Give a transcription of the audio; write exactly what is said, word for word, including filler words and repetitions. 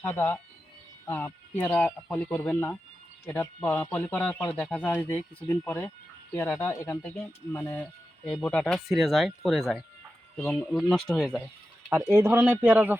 সাদা পেয়ারা পলি করবেন না। এটা পলি করার পরে দেখা যায় যে কিছুদিন পরে পেয়ারাটা এখান থেকে মানে এই বোটাটা ছিঁড়ে যায়, পড়ে যায় এবং নষ্ট হয়ে যায়। আর এই ধরনের পেয়ারা যখন।